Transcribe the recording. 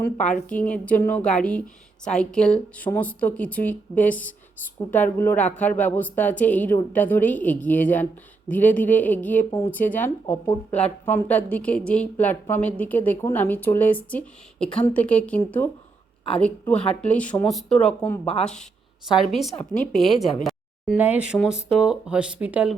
পার্কিংয়ের জন্য গাড়ি, সাইকেল সমস্ত কিছুই বেশ স্কুটারগুলো রাখার ব্যবস্থা আছে। এই রোডটা ধরেই এগিয়ে যান, ধীরে ধীরে এগিয়ে পৌঁছে যান অপর প্ল্যাটফর্মটার দিকে। যেই প্ল্যাটফর্মের দিকে দেখুন আমি চলে এসেছি। এখান থেকে কিন্তু আরেকটু হাঁটলেই সমস্ত রকম বাস সার্ভিস আপনি পেয়ে যাবেন। চেন্নাইয়ের সমস্ত হসপিটাল।